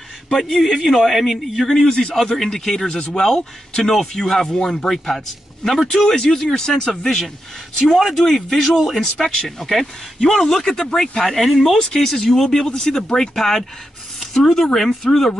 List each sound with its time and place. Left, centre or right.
0.5 s a man's voice: centre
1.7 s a man's voice: centre
2.1 s a man's voice: centre
11.8 s a man's voice: centre
12.1 s speech: centre